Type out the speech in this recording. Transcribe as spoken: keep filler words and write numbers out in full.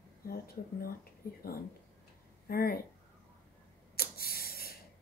That would not be fun. Alright.